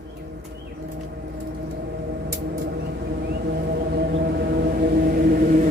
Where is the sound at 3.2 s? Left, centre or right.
Right.